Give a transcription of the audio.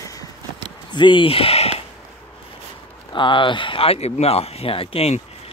Again,